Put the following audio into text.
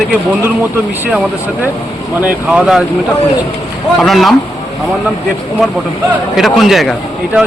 থেকে বন্ধুর মতো মিশে আমাদের সাথে মানে খাওয়া দাওয়া অ্যারেঞ্জমেন্টটা করেছে। আপনার নাম? আমার নাম দেবকুমার বটম। এটা কোন জায়গা? এটা।